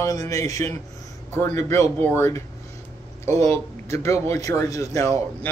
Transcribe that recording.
In the nation, according to Billboard. Although the Billboard charts is now